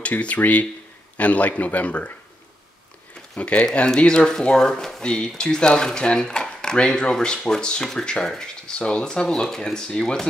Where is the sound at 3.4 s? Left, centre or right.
Left.